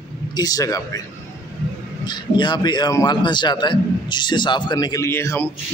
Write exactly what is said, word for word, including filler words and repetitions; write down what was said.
इस जगह पे यहाँ पे माल फंस जाता है, जिसे साफ़ करने के लिए हम।